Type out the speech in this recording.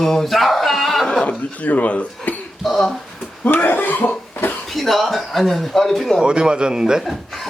아, 니킥으로 맞았어. 왜? 피나? 아니. 아니, 피나. 어디 맞았는데?